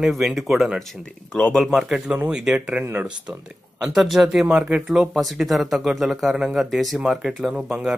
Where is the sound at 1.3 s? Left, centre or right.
Centre.